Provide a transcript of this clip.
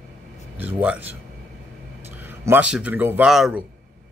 Just watch. My shit finna go viral.